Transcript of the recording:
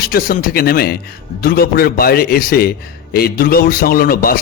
station থেকে নেমে দুর্গাপুরের বাইরে এসে এই দুর্গাপুর সংলগ্ন বাস